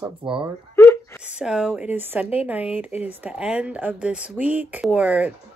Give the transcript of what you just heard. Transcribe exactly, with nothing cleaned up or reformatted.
What's up, vlog? So it is Sunday night. It is the end of this week for